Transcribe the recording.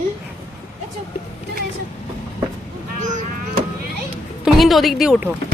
তুমি কিন্তু ওদিক দিয়ে ওঠো।